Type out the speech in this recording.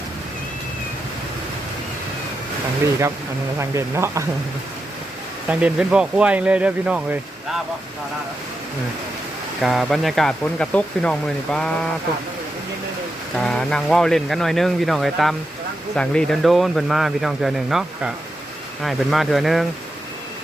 ช่างลี่ครับ อันนี้ช่างเด่นเนาะ ช่างเด่นเป็นพ่อครัวเองเลยเด้อพี่น้องเอ้ย ลาบ่ลาลา กะบรรยากาศฝนกะตกพี่น้องมื้อนี้ ป้าโต กะนั่งเว้าเล่นกันหน่อยนึงพี่น้องเอ้ย ตามช่างลี่โดนๆ เพิ่นมาพี่น้องเทื่อหนึ่งเนาะ กะอ้ายเพิ่นมาเทื่อนึง